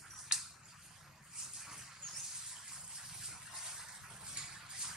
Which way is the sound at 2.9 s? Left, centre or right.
Centre.